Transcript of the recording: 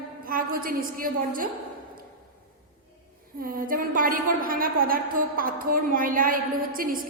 ভাগ হচ্ছে নিষ্ক্রিয় বর্জ্য। যেমন বাড়িঘর ভাঙা পদার্থ, পাথর, ময়লা, এগুলো হচ্ছে নিষ্ক্রিয়।